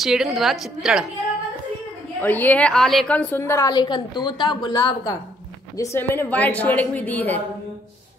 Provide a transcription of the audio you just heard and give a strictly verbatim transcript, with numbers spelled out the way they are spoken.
Shading द्वारा चित्रण। और ये है आलेखन, सुंदर आलेखन तोता गुलाब का, जिसमें मैंने व्हाइट शेडिंग भी दी है।